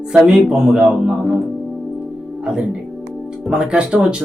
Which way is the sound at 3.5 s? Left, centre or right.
Centre.